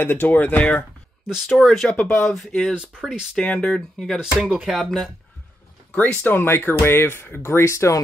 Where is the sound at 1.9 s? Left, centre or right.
Left.